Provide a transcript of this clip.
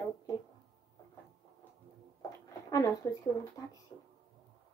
Porque... Ah, não, as coisas que eu uso tá aqui sim.